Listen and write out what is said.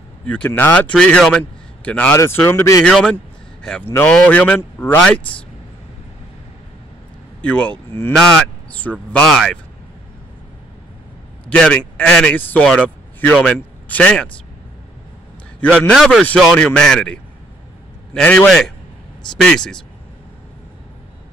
You cannot treat human, cannot assume to be human, have no human rights. You will not survive giving any sort of human chance. You have never shown humanity in any way, species.